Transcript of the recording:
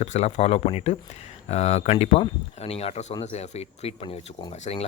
Steps எல்லாம் follow பண்ணிவிட்டு கண்டிப்பாக நீங்கள் அட்ரஸ் வந்து ஃபீட் பண்ணி வச்சுக்கோங்க, சரிங்களா?